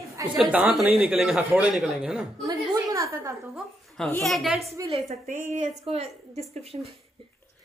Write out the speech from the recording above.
उसके दांत नहीं निकलेंगे, हथौड़े निकलेंगे, है ना, मजबूत बनाता है दांतों को। हाँ, ये एडल्ट्स भी ले सकते हैं, ये इसको डिस्क्रिप्शन।